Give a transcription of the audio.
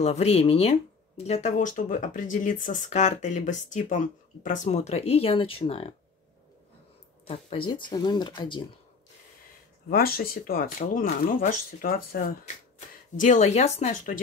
Времени для того, чтобы определиться с картой либо с типом просмотра. И я начинаю. Так, позиция номер 1. Ваша ситуация. Луна. Ну, ваша ситуация. Дело ясное, что